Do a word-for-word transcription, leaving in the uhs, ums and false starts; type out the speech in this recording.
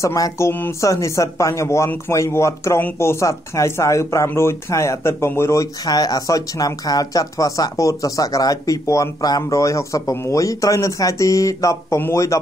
សមាគមសិស្សនិស្សិតបញ្ញវន្តក្មេងវត្តក្រុងពោធិ៍សាត់ ថ្ងៃសៅរ៍ប្រាំរោច ថ្ងៃអាទិត្យប្រាំមួយរោច ខែអាសត់ ឆ្នាំខាលចត្វាស័ក ពុទ្ធសករាជពីរពាន់ប្រាំរយហុកសិបប្រាំមួយ ត្រូវនៅថ្ងៃទីដប់ប្រាំមួយ។